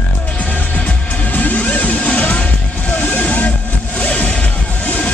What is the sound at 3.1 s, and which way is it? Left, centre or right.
Vehicle, left.